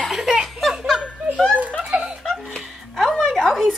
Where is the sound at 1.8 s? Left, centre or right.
Centre.